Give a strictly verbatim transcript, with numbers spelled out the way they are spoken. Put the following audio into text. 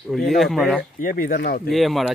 और ये हमारा ये भी इधर ना होते। ये हमारा।